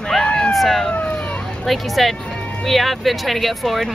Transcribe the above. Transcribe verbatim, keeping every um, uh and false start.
And so, like you said, we have been trying to get forward.